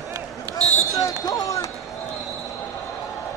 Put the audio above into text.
Defend, defend, Colin!